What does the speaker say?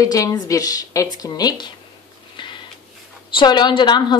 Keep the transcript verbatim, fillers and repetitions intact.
Bir etkinlik. Şöyle önceden